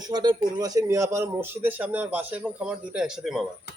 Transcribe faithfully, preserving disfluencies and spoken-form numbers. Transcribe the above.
শহরের পূর্ব পাশে মিয়াপাড়া মসজিদের সামনে আমার বাসা এবং খামার দুটো একসাথে মামা।